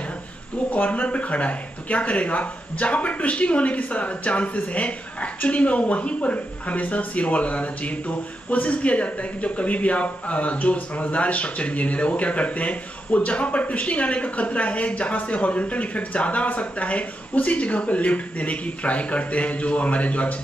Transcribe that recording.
तो वो कॉर्नर पे खड़ा है, तो क्या करेगा, जहां पर ट्विस्टिंग होने के चांसेस हैं एक्चुअली में वहीं पर हमेशा शीयर वॉल लगाना चाहिए। तो कोशिश किया जाता है कि जब कभी भी आप जो समझदार स्ट्रक्चर इंजीनियर है वो क्या करते हैं, वो जहां पर ट्विस्टिंग आने का खतरा है, जहां से हॉरिजॉन्टल इफेक्ट ज़्यादा आ सकता है, उसी जगह पर लिफ्ट देने की ट्राई करते हैं। जो हमारे जो अच्छे।